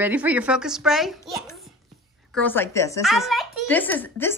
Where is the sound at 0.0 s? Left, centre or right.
Centre.